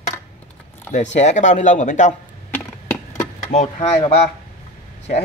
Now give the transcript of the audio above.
Để xé cái bao ni lông ở bên trong. 1, 2 và 3. Xé.